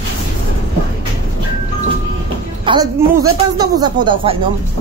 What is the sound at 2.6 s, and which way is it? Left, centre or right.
A woman's voice, centre.